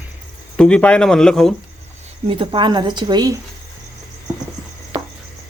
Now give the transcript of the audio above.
तू बी पाय ना म्हणलं खाऊन. मी तर पाहणारच आहे बाई.